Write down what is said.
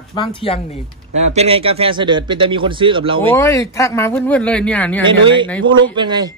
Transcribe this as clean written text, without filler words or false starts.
บางเที่ยงนี่ เป็นไงกาแฟเสดิร์ดเป็นแต่มีคนซื้อกับเราไหม โอ้ยทักมาวุ่นๆเลยเนี่ย แม่นุ้ย ไหน พวกลูกเป็นไง